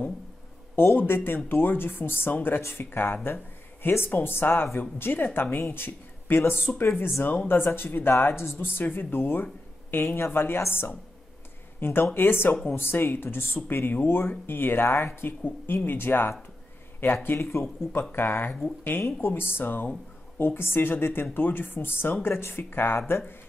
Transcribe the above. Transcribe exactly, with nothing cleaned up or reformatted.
Ou detentor de função gratificada, responsável diretamente pela supervisão das atividades do servidor em avaliação. Então, esse é o conceito de superior hierárquico imediato. É aquele que ocupa cargo em comissão ou que seja detentor de função gratificada.